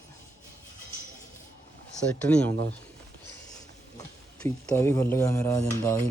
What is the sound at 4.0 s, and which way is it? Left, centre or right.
A man's voice, centre.